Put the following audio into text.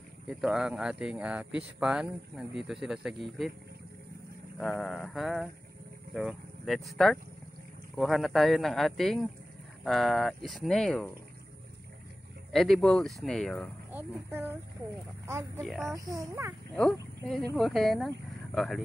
Ito ang ating fish pond. Nandito sila sa gilid. Aha. So, let's start. Kuha na tayo ng ating snail. Edible snail. Edible snail. Edible Yes. henna. Oh, edible henna. Oh, halika.